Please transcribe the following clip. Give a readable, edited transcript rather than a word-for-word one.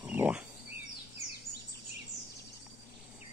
Vamos lá.